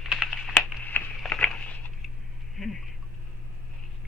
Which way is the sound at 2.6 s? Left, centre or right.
Centre.